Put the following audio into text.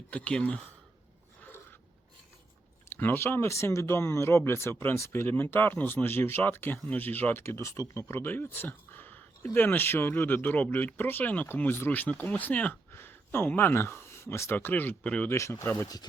Такими ножами всім відомими робляться, в принципі, елементарно, з ножів жатки. Ножі жатки доступно продаються. Єдине, що люди дороблюють пружину, комусь зручно, комусь ні. Ну, у мене ось так ріжуть, періодично треба тільки.